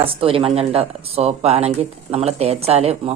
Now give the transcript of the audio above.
കസ്തൂരി മഞ്ഞളുടെ സോപ്പാണെങ്കിൽ നമ്മൾ തേച്ചാൽ.